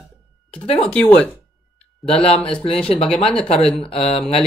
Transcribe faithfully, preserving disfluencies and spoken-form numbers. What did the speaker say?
Kita tengok keyword dalam explanation bagaimana current uh, mengalir.